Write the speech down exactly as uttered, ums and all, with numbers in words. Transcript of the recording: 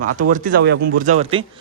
आता वरती जाऊया आपण बुर्जावरती.